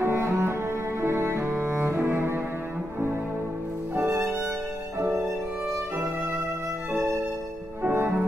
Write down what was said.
(no speech)